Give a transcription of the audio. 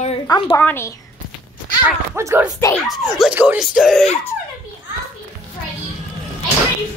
I'm Bonnie. All right, let's go to stage. Let's go to stage. I'll be Freddy. I'm ready.